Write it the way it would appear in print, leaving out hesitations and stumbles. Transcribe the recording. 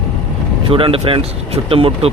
చూడండి ఫ్రెండ్స్, చుట్టుముట్టు.